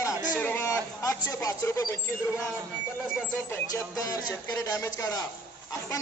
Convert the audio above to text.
800 रुपये, 805 रुपये, 25 रुपये, 50, 55, 75. शेतकरी डॅमेज काढा. आपण.